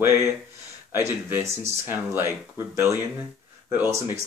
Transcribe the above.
Way I did this, and it's just kind of like rebellion, but also makes